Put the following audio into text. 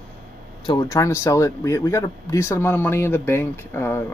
So we're trying to sell it. We got a decent amount of money in the bank.